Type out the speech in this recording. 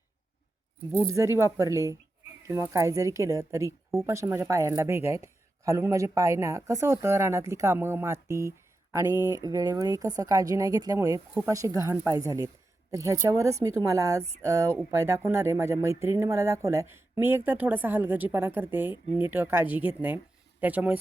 बूट जरी वापरले किंवा काय जरी केलं तरी खूप अशा माझ्या पायांना भेगा आहेत. खालून माझे पाय ना कसं होतं, रानातली कामं, माती आणि वेळोवेळी कसं काळजी नाही घेतल्यामुळे खूप असे घाण पाय झालेत. तर ह्याच्यावरच मी तुम्हाला आज उपाय दाखवणार आहे. माझ्या मैत्रिणीने मला दाखवला आहे. मी एकतर थोडासा हलगर्जीपणा करते, नीट काळजी घेत नाही, त्याच्यामुळे.